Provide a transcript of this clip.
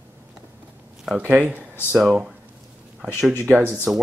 Okay, so I showed you guys it's a